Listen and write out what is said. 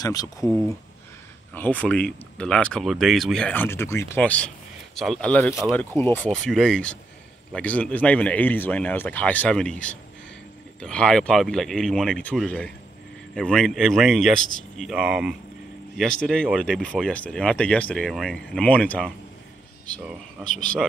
Temps are cool. And hopefully, the last couple of days we had 100 degree plus. So I let it cool off for a few days. Like it's not even the 80s right now. It's like high 70s. The high will probably be like 81, 82 today. It rained yesterday or the day before yesterday. I think yesterday it rained in the morning time. So that's what's up.